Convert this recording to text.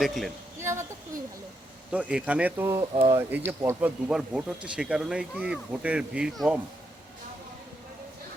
দেখলেন? নিরাপত্তা খুবই ভালো। তো এখানে তো এই যে পরপর দুবার ভোট হচ্ছে, সে কারণেই কি ভোটের ভিড় কম?